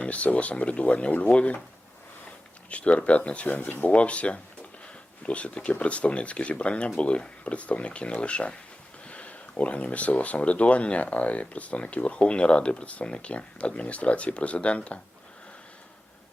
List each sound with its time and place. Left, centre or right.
0.0 s speech: left
2.6 s speech: left
3.4 s speech: left
3.9 s speech: left